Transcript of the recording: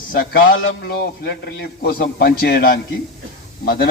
సకాలంలో flood relief కోసం పనిచేయడానికి.